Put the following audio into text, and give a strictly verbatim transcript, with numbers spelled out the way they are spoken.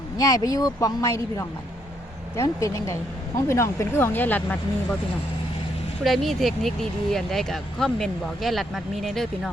ย้ายไปอยู่ปองใหม่ดิพี่น้องบัด แล้วมันเป็นจังไดของพี่น้องเป็นคือของยายรัดมัดมีบ่พี่น้อง ผู้ใดมีเทคนิคดีๆอันใดก็คอมเมนต์บอกยายรัดมัดมีในเด้อพี่น้อง